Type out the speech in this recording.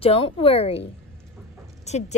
Don't worry. Today.